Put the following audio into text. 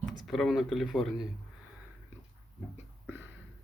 Спарована Каліфорнії.